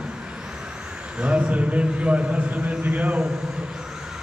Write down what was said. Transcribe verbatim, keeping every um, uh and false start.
Less than a minute to go, less than a minute to go.